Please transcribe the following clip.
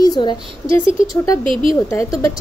हो रहा है। जैसे कि छोटा बेबी होता है तो बच्चे।